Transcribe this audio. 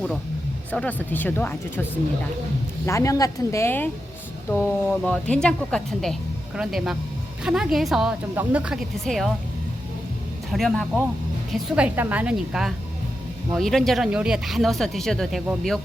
썰어서 드셔도 아주 좋습니다. 라면 같은데 또 뭐 된장국 같은데 그런데 막 편하게 해서 좀 넉넉하게 드세요. 저렴하고 개수가 일단 많으니까 뭐 이런저런 요리에 다 넣어서 드셔도 되고 미역.